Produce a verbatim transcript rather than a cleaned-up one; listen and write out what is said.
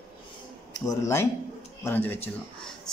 ஒரு லைன் வரைஞ்சி வச்சிடலாம்.